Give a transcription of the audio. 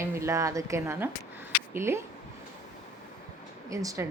ಇಲ್ಲ, ಅದಕ್ಕೆ ನಾನು ಇಲ್ಲಿ ಇನ್ಸ್ಟೆಂಟ್.